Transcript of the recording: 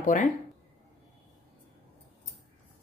போகிறேன்.